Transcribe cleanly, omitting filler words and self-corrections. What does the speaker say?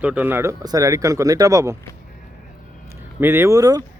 తోటి ఉన్నాడు. సరే అడిగి కనుక్కుంది. ఇట్రా బాబు, మీది ఏ ఊరు?